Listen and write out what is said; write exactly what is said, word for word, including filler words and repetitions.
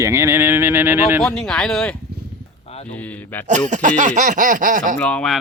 สียงนี่นี่นี่นี่นี่นี่ เราพ้นนี่หงายเลย นี่แบตลูกที่ สำรองมา